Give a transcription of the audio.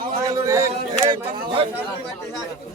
গেল রে।